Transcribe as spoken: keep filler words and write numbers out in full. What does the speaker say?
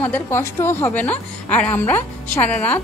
আমাদের কষ্টও হবে না, আর আমরা সারা রাত।